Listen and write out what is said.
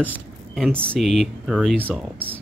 And see the results.